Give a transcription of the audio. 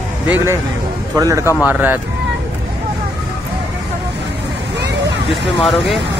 देख ले, छोटा लड़का मार रहा है, जिस पे मारोगे।